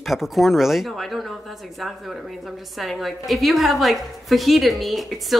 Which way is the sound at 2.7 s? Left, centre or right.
Centre.